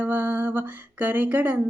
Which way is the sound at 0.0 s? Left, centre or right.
Right.